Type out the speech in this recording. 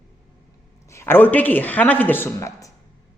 আর ওইটা কি হানাফিদের সুন্নাত।